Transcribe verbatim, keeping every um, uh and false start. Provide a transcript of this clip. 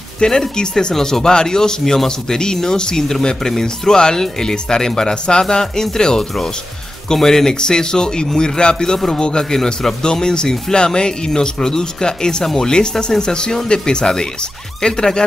Tener quistes en los ovarios, miomas uterinos, síndrome premenstrual, el estar embarazada, entre otros. Comer en exceso y muy rápido provoca que nuestro abdomen se inflame y nos produzca esa molesta sensación de pesadez. El tragar